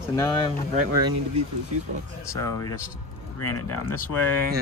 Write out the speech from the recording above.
So now I'm right where I need to be for the fuse box. So we just ran it down this way.